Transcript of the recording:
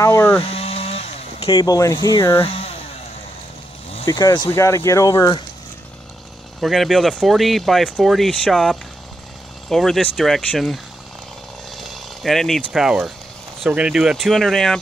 Power cable in here because we got to get over. We're going to build a 40 by 40 shop over this direction, and it needs power. So we're going to do a 200 amp.